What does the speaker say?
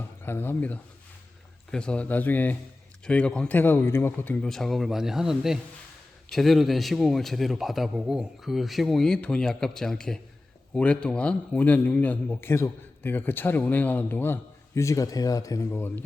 가능합니다. 그래서 나중에 저희가 광택하고 유리막 코팅도 작업을 많이 하는데 제대로 된 시공을 제대로 받아보고 그 시공이 돈이 아깝지 않게 오랫동안 5년, 6년 뭐 계속 내가 그 차를 운행하는 동안 유지가 돼야 되는 거거든요.